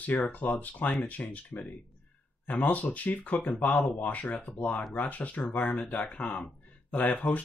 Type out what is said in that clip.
Sierra Club's Climate Change Committee. I'm also chief cook and bottle washer at the blog rochesterenvironment.com that I have hosted.